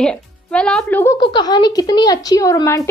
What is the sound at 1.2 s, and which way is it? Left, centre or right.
Speech, centre.